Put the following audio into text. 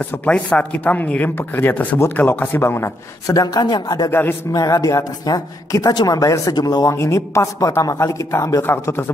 Supply saat kita mengirim pekerja tersebut ke lokasi bangunan. Sedangkan yang ada garis merah di atasnya, kita cuma bayar sejumlah uang ini pas pertama kali kita ambil kartu tersebut.